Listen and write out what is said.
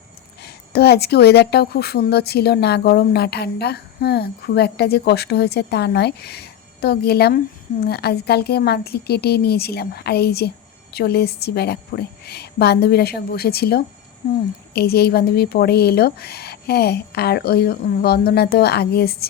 তো আজকে ওয়েদারটাও খুব সুন্দর ছিল, না গরম না ঠান্ডা, হ্যাঁ খুব একটা যে কষ্ট হয়েছে তা নয়। তো গেলাম, আজকালকে মান্থলি কেটেই নিয়েছিলাম। আর এই যে চলে এসেছি ব্যারাকপুরে, বান্ধবীরা সব বসেছিল। এই যে এই বান্ধবী পরে এলো, হ্যাঁ, আর ওই বন্দনা তো আগে এসছে।